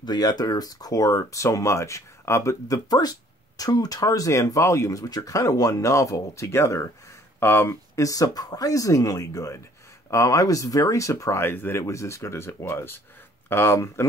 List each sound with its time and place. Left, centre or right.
0.0 s speech: left
2.9 s speech: left
11.4 s speech: left